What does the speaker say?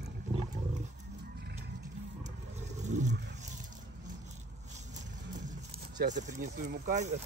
Сейчас я принесу ему камеру.